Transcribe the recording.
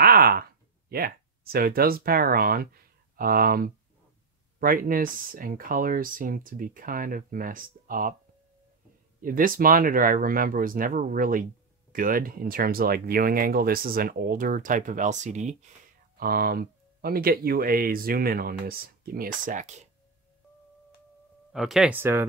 Ah, yeah. So it does power on. Brightness and colors seem to be kind of messed up. This monitor, I remember, was never really good in terms of like viewing angle. This is an older type of LCD. Let me get you a zoom in on this. Give me a sec. Okay, so